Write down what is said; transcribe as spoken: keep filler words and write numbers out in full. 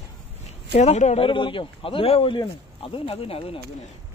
ഏതാ? അത് അത് തന്നെ അത് തന്നെ അത് തന്നെ അത് തന്നെ.